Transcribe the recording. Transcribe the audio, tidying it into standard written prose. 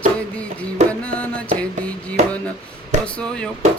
छेदी जीवन न छेदी जीवन, असो यो.